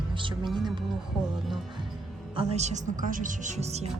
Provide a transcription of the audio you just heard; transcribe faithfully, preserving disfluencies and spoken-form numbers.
Щоб мені не було холодно. Але, чесно кажучи, щось я